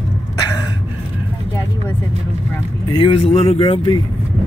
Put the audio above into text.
My daddy was a little grumpy. He was a little grumpy.